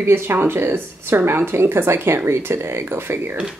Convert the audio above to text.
Previous challenges surmounting, because I can't read today, go figure.